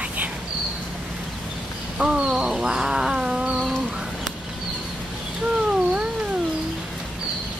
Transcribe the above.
Oh, wow. Oh, wow.